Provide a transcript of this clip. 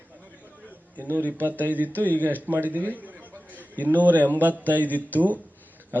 225 ಇತ್ತು, ಈಗ ಎಷ್ಟು ಮಾಡಿದ್ದೀವಿ? 285 ಇತ್ತು.